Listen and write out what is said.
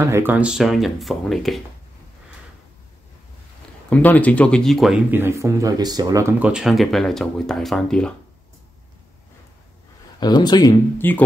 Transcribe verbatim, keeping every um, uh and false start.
係一間雙人房嚟嘅。咁當你整咗個衣櫃已經變係封咗嘅時候啦，咁個窗嘅比例就會大翻啲咯。咁雖然呢個。